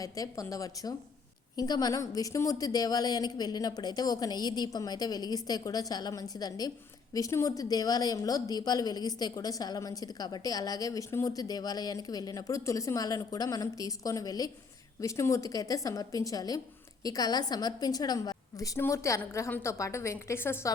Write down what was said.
అయితే పొందవచ్చు. ఇంకా మనం విష్ణుమూర్తి దేవాలయానికి వెళ్ళినప్పుడైతే ఒక నెయ్యి దీపం అయితే వెలిగిస్తే కూడా చాలా మంచిదండి. విష్ణుమూర్తి దేవాలయంలో దీపాలు వెలిగిస్తే కూడా చాలా మంచిది కాబట్టి అలాగే విష్ణుమూర్తి దేవాలయానికి వెళ్ళినప్పుడు తులసి మాలను కూడా మనం తీసుకొని వెళ్ళి విష్ణుమూర్తికి అయితే సమర్పించాలి. ఇక అలా సమర్పించడం వల్ల విష్ణుమూర్తి అనుగ్రహంతో పాటు వెంకటేశ్వర స్వామి.